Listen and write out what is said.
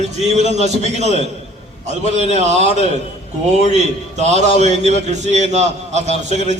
ജീവിതം നശിപ്പിക്കുന്നത്. അതുപോലെ തന്നെ ആട്, കോഴി, താറാവ് എന്നിവ കൃഷി ചെയ്യുന്ന ആ കർഷകരുടെ.